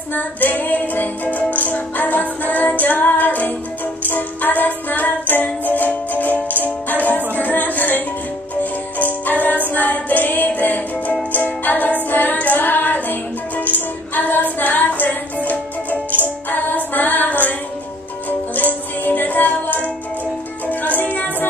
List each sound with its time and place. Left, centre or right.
0.1 s music: left